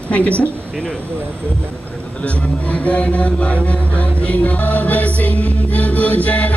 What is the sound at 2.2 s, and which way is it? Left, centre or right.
Speech, left.